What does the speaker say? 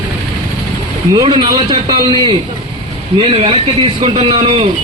3 నల్ల చట్టాలని నేను వెనక్కి తీసుకుంటున్నాను.